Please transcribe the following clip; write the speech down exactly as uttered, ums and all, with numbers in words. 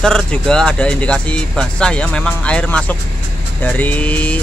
Juga ada indikasi basah ya, memang air masuk dari.